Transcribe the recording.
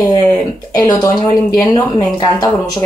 El otoño o el invierno me encanta, por mucho que